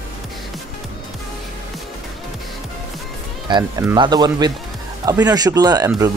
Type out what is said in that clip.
And another one with Abhinav Shukla and